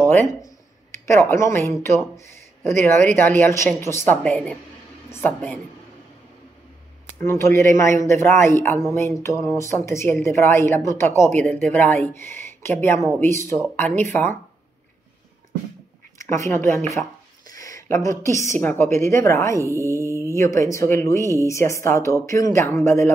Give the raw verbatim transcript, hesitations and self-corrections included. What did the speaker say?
Però al momento, devo dire la verità, lì al centro sta bene, sta bene. Non toglierei mai un De Vrij al momento, nonostante sia il De Vrij, la brutta copia del De Vrij che abbiamo visto anni fa, ma fino a due anni fa. La bruttissima copia di De Vrij, io penso che lui sia stato più in gamba della